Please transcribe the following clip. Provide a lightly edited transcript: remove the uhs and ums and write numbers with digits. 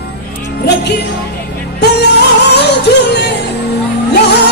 रखियो भला झूले।